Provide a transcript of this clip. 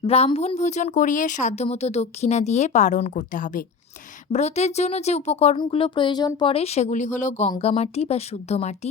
ব্রাহ্মণ ভোজন করিয়ে সাধ্যমতো দক্ষিণা দিয়ে পালন করতে হবে। ব্রতের জন্য যে উপকরণগুলো প্রয়োজন পড়ে সেগুলি হলো গঙ্গা মাটি বা শুদ্ধ মাটি।